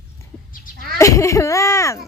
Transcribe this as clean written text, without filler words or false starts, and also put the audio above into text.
นั่น